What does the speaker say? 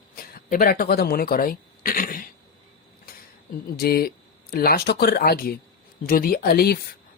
এবার একটা কথা মনে করাই যে লাস্ট অক্ষরের আগে যদি আলিফ,